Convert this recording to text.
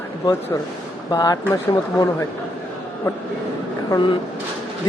8 বছর বা 8 মাসের মতো মনে হয়, কারণ।